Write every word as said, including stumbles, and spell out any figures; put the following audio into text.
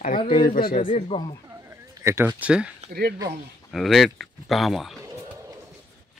আরেকটা এই পাশে আছে। রেড বাহমা। এটা হচ্ছে রেড বাহমা। রেড ব্রাহ্মা।